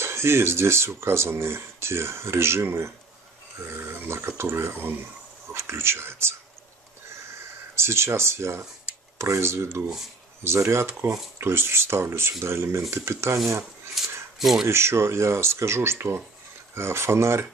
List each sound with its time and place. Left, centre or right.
0.0 s speech: right
7.7 s speech: right
13.9 s a sound: centre
14.7 s speech: right